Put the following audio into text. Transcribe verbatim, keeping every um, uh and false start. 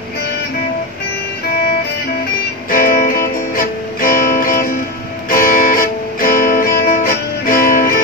(no speech)